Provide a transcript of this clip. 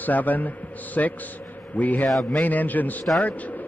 7, 6. We have main engine start.